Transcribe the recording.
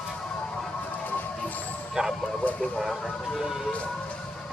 Cảm ơn.